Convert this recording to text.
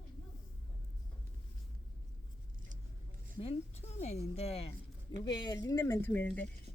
맨투맨인데 요게 린넨 맨투맨인데.